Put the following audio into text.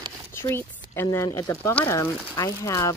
treats. And then at the bottom, I have